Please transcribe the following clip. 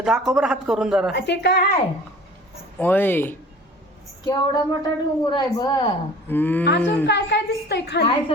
दाखव बरं हात करून जरा. ते काय आहे? ओय. केवढा मोठा डोंगर आहे ब. अजून काय काय दिसतंय खाली? काय?